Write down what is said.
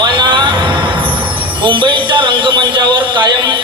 बाबांना मुंबईच्या रंगमंचावर कायम.